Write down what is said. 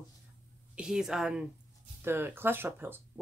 He's on the cholesterol pills.